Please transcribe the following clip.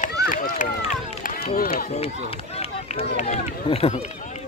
Ce face sindicatul?